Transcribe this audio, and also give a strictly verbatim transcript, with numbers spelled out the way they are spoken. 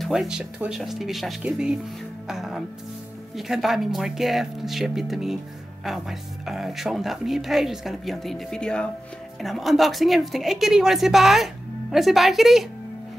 Twitch, twitch dot T V slash Gibby. Um, you can buy me more gifts, ship it to me. Uh, my uh, throne dot me page is gonna be on the, in the video. And I'm unboxing everything. Hey kitty, you wanna say bye? Wanna say bye, kitty?